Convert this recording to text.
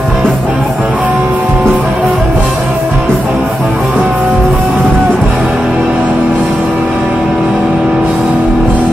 (no speech)